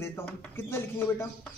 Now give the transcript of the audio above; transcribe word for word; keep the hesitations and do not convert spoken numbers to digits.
देता हूँ। कितना लिखेंगे बेटा?